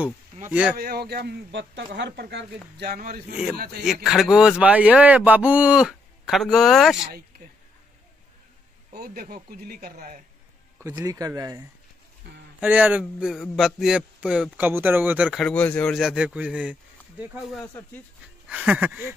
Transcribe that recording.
मतलब ये हो गया बत्तख, हर प्रकार के जानवर इसमें मिलना चाहिए। ये खरगोश भाई, ये बाबू खरगोश। वो देखो खुजली कर रहा है, खुजली कर रहा है। अरे यार बात ये कबूतर वबूतर खरगोश और ज्यादा कुछ नहीं देखा हुआ है सब चीज।